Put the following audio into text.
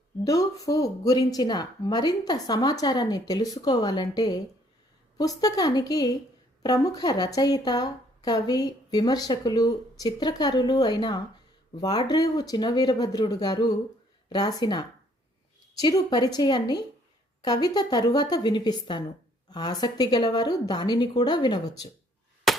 దు ఫు గురించిన మరింత సమాచారాన్ని తెలుసుకోవాలంటే పుస్తకానికి ప్రముఖ రచయిత, కవి, విమర్శకులు, చిత్రకారులు అయిన వాడ్రేవు చినవీరభద్రుడు గారు రాసిన చిరు పరిచయాన్ని కవిత తరువాత వినిపిస్తాను. ఆసక్తి గలవారు దానిని కూడా వినవచ్చు.